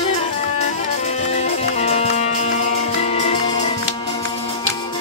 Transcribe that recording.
(no speech)